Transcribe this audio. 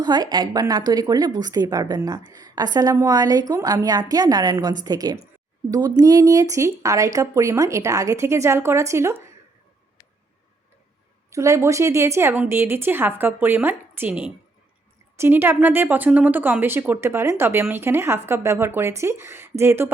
হয় একবার না তৈরি করলে বুঝতেই পারবেন না। আসসালামু আলাইকুম, আমি আতিয়া নারায়ণগঞ্জ থেকে। দুধ নিয়ে নিয়েছি 2.5 কাপ পরিমাণ, এটা আগে থেকে জাল করা ছিল। চুলায় বসিয়ে দিয়েছি এবং দিয়ে দিচ্ছি হাফ কাপ পরিমাণ চিনি। চিনিটা আপনাদের পছন্দ মতো কম বেশি করতে পারেন, তবে আমি এখানে হাফ কাপ ব্যবহার করেছি, যেহেতু।